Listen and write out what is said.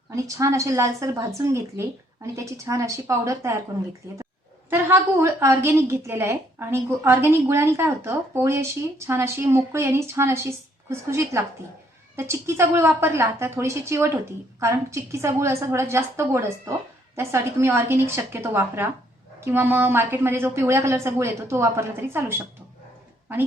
आणि छान असे लालसर भाजून घेतले आणि त्याची छान अशी पावडर तयार करून घेतली. तर हा गूळ ऑर्गेनिक घेतलेला आहे आणि ऑर्गेनिक गुळाने काय होतं, पोळी अशी छान अशी मोकळी आणि छान अशी खुसखुशीत लागते. तर चिक्कीचा गूळ वापरला तर थोडीशी चिवट होती, कारण चिक्कीचा गूळ असा थोडा जास्त गोड असतो. त्यासाठी तुम्ही ऑर्गेनिक शक्यतो वापरा किंवा मग मार्केटमध्ये जो पिवळ्या कलरचा गूळ येतो तो वापरला तरी चालू शकतो. आणि